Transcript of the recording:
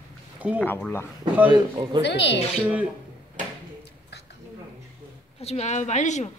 9, 아, 몰라. 8, 승리. 7. 아, 지금 말리지 마.